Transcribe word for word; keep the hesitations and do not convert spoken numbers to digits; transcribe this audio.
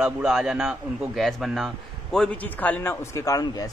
बूढ़ा आ जाना, उनको गैस बनना, कोई भी चीज़ खा लेना उसके कारण गैस।